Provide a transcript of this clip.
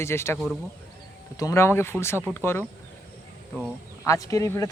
চেষ্টা করব। তো তোমরা আমাকে ফুল সাপোর্ট করো। তো আজকের এই ভিডিও।